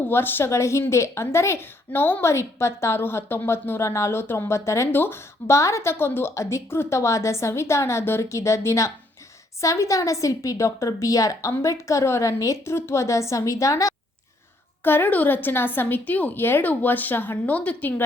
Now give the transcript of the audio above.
ವರ್ಷಗಳ ಹಿಂದೆ, ಅಂದರೆ ನವೆಂಬರ್ 26, 1949ರಂದು ಭಾರತಕ್ಕೊಂದು ಅಧಿಕೃತವಾದ ಸಂವಿಧಾನ ದೊರಕಿದ ದಿನ. ಸಂವಿಧಾನ ಶಿಲ್ಪಿ doctor BR Ambedkar ಅವರ ನೇತೃತ್ವದ ಸಂವಿಧಾನ ಕರಡು ರಚನಾ ಸಮಿತಿಯು 2 ವರ್ಷ 11 ತಿಂಗಳ.